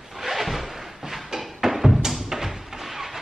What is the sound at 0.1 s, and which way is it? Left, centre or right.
Music, centre.